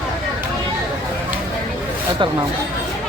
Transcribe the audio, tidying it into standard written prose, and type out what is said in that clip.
എത്ര?